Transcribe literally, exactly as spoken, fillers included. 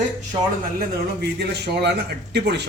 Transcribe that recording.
Shawl നല്ല നീളം വീതിയുള്ള ഷോളാണ്. അടിപൊളി.